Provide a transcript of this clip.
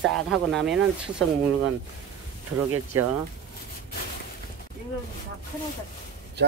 싹 하고 나면은 추석 물건 들어오겠죠. 이건 다 큰애들.